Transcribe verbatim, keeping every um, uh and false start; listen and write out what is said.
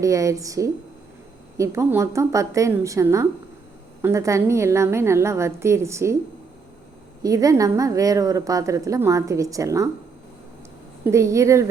Ready ஆயிடுச்சு. இப்போ மொத்தம் பத்தே நிமிஷம்தான் அந்த தண்ணி எல்லாமே நல்லா வத்திருச்சு. இதை நம்ம வேறு ஒரு பாத்திரத்தில் மாற்றி வச்சிடலாம். இந்த ஈரல்.